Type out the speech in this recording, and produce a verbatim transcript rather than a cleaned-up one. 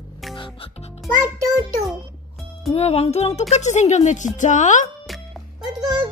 망토도. 뭐야, 망토랑 똑같이 생겼네, 진짜.